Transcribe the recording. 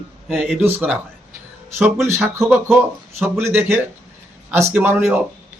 এডুস করা হয়। সবগুলি সাক্ষ্যপক্ষ সবগুলি দেখে আজকে মাননীয়